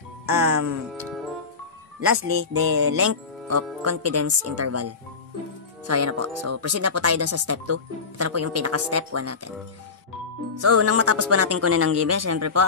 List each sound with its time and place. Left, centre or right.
0.3 s speech: right
2.0 s speech: right
10.5 s speech: right